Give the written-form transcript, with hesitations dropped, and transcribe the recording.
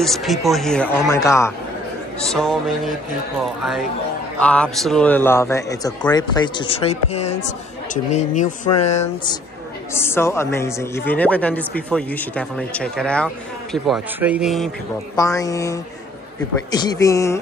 These people here, oh my God, so many people. I absolutely love it. It's a great place to trade pens, to meet new friends. So amazing. If you've never done this before, you should definitely check it out. People are trading, people are buying, people are eating.